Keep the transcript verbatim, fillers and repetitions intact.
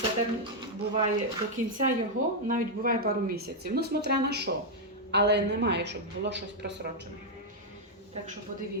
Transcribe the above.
Термін буває до кінця його, навіть буває пару місяців. Ну, смотря на що. Але немає, щоб було щось просрочене. Так що подивіться.